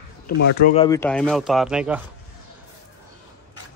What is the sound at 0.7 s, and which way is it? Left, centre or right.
Speech, centre.